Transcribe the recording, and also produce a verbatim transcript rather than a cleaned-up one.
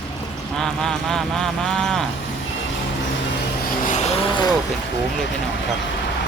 มามามามามา โอ้เป็นฝูงเลยพี่น้องครับ